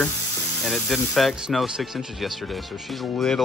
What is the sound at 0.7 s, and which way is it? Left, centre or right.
Speech, centre.